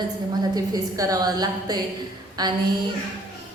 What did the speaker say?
मला ते फेस करावं लागतंय आणि.